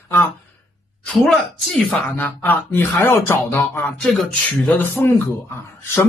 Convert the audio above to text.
啊。除了技法呢啊，你还要找到啊这个曲子的风格啊，什么。